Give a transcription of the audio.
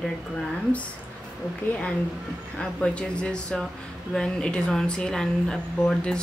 Grams. Okay, and I purchased this when it is on sale, and I bought this.